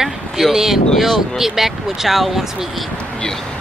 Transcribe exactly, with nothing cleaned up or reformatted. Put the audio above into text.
And then we'll get back with y'all once we eat. Yeah.